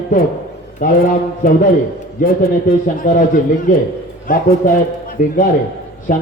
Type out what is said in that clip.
काळूराम चौधरी, ज्येष्ठ नेते शंकररावजी लिंगे, बापूसाहेब भिंगारे.